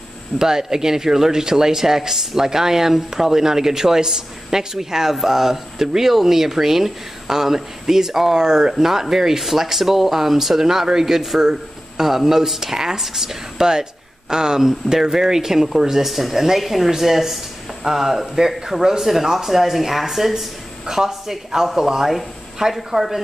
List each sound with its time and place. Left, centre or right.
0.4 s speech: centre